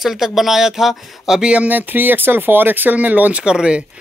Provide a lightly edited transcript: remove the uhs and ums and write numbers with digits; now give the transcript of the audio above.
तक बनाया था, अभी हमने 3XL 4XL में लॉन्च कर रहे हैं।